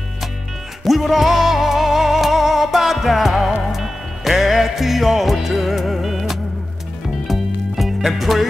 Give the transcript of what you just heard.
We would all bow down at the altar and pray.